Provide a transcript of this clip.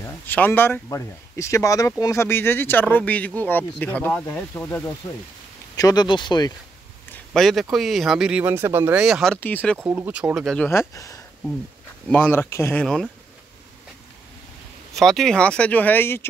शानदार है, बढ़िया। इसके बाद में कौन सा बीज है जी? चर्रो बीज को आप दिखा दो। बाद है 14201। 14201। भाई ये देखो, ये यहाँ भी रिबन से बंध रहे हैं। ये हर तीसरे खूड़ को छोड़ के जो है बांध रखे हैं इन्होंने। साथियों यहाँ से जो है ये।